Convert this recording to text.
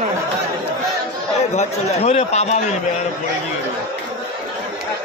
ঘর চলে। ধরে পাবা। পড়ে গিয়ে।